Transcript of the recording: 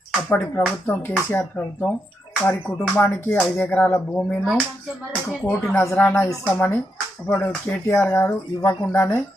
అప్పటి ప్రభుత్వం కేసీఆర్ ప్రభుత్వం వారి కుటుంబానికి 5 ఎకరాల భూమిను 1 కోటి నజరానా ఇస్తామని అప్పుడు కేటీఆర్ గారు ఇవ్వకుండానే.